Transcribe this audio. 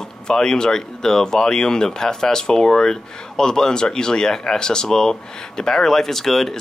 Volumes are the volume, the fast forward, all the buttons are easily accessible. The battery life is good.